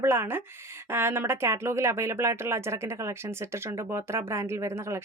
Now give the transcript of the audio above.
ആണ്. നമ്മുടെ കാറ്റലോഗിൽ അവൈലബിൾ ആയിട്ടുള്ള അജറക്കിന്റെ കളക്ഷൻസ് ഇട്ടിട്ടുണ്ട്. ബോത്ര ബ്രാൻഡിൽ വരുന്ന കളക്ഷൻ.